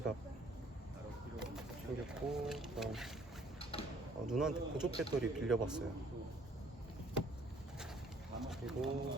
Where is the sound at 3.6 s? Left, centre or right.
Centre.